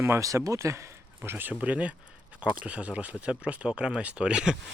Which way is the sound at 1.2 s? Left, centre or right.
Right.